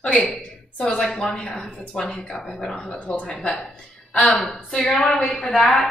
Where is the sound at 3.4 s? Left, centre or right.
Centre.